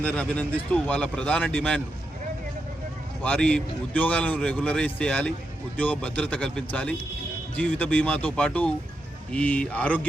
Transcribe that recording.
అభినందిస్తూ వాళ్ళ ప్రధాన డిమాండ్లు వారి ఉద్యోగాలను రెగ్యులరైజ్ చేయాలి, ఉద్యోగ భద్రత కల్పించాలి, జీవిత బీమాతో పాటు ఈ ఆరోగ్య.